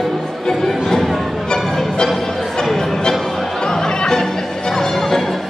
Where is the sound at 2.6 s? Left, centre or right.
Centre.